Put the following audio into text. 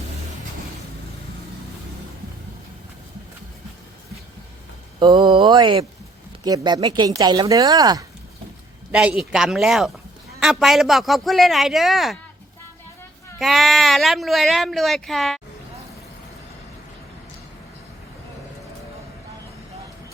โอ้ย เก็บแบบไม่เกรงใจแล้วเด้อ ได้อีกกำแล้ว เอาไปแล้วบอกขอบคุณหลาย ๆ เด้อ ค่ะร่ำรวยร่ำรวยค่ะ